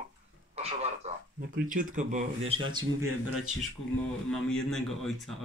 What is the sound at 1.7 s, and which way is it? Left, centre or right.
Speech, right.